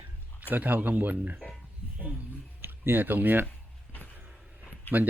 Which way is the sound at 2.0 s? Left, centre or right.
Right.